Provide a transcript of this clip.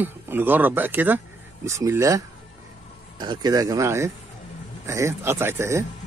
ونجرب بقى كده، بسم الله. اهي كده يا جماعة، اهي اتقطعت اهي.